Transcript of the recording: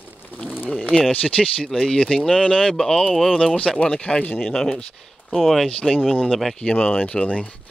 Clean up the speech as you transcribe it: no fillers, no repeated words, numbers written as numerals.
You know, statistically, you think, no, no, but oh, well, there was that one occasion, you know, it's always lingering in the back of your mind, sort of thing.